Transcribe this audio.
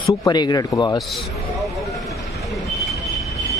Super A grade કપાસ.